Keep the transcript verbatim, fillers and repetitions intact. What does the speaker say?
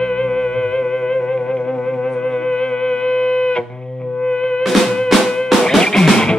(no speech)